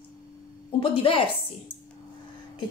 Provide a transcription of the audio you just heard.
Un po' diversi, che